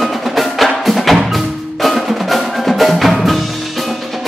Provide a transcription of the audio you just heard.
(no speech)